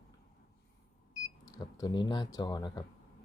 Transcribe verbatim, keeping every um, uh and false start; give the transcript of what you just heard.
ครับตัวนี้หน้าจอนะครับ